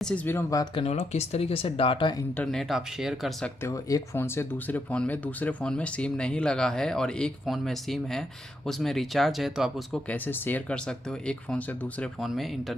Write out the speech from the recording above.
इस वीडियो में बात करने वाला हूँ किस तरीके से डाटा इंटरनेट आप शेयर कर सकते हो एक फ़ोन से दूसरे फ़ोन में। दूसरे फ़ोन में सिम नहीं लगा है और एक फ़ोन में सिम है, उसमें रिचार्ज है, तो आप उसको कैसे शेयर कर सकते हो एक फ़ोन से दूसरे फ़ोन में इंटरनेट।